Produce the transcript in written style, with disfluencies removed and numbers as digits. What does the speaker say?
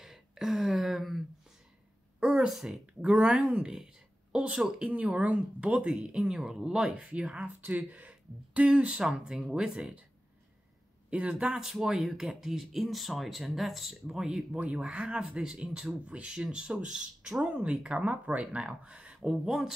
Earth it, ground it. Also in your own body, in your life, you have to do something with it. You know, that's why you get these insights, and that's why you have this intuition so strongly come up right now, or want.